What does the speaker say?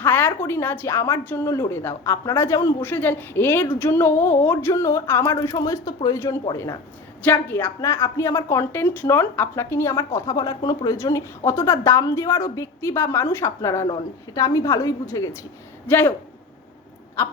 Higher করি না যে আমার জন্য লড়ে দাও। আপনারা যেমন বসে যান এর জন্য ওর জন্য, আমার ওই সমস্ত প্রয়োজন পড়ে না। যাক, আপনি আমার কন্টেন্ট নন, আপনাকে নিয়ে আমার কথা বলার কোনো প্রয়োজন নেই। অতটা দাম দেওয়ারও ব্যক্তি বা মানুষ আপনারা নন, সেটা আমি ভালোই বুঝে গেছি। যাই হোক।